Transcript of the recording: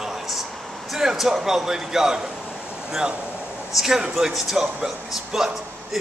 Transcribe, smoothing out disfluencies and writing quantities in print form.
Eyes. Today I'm talking about Lady Gaga. Now, it's kind of late to talk about this, but